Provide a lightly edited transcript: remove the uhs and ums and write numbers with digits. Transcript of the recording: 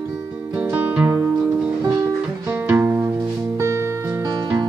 (no speech)